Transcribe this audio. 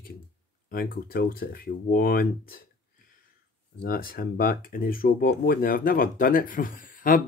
You can ankle tilt it if you want. And that's him back in his robot mode. Now, I've never done it from a